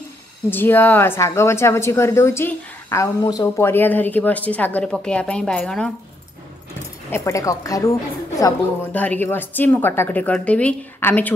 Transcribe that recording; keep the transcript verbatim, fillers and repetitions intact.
ଝିଅ ଶାଗ ବଛା ବଛି କରିଦେଉଛି, ଆଉ ମୁଁ ସବୁ ପରିବା ଧରିକି ବସିଛି ଶାଗରେ ପକେଇବା ପାଇଁ। ବାଇଗଣ, ଏପଟେ କଖାରୁ ସବୁ ଧରିକି ବସିଛି। ମୁଁ କଟାକଟି କରିଦେବି। ଆମେ।